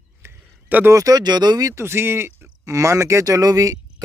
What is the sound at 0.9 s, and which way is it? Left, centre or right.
Speech, right.